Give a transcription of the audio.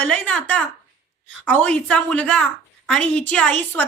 कळलंय ना आता? अहो, हिचा मुलगा आणि हिची आई स्वतः.